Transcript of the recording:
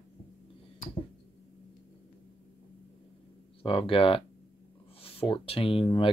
So I've got 14